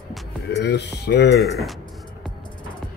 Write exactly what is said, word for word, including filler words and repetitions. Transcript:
Yes, sir.